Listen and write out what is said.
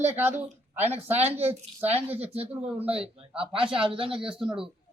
కాదు, ఆయనకు సాయం చేసే చేతులు కూడా ఉన్నాయి. ఆ పాష ఆ విధంగా చేస్తున్నాడు.